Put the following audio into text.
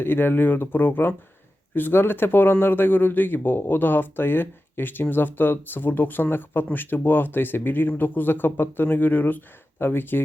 İlerliyordu program. Rüzgarlı Tepe oranları da görüldüğü gibi o da haftayı geçtiğimiz hafta 0.90'la kapatmıştı. Bu hafta ise 1.29'da kapattığını görüyoruz. Tabii ki.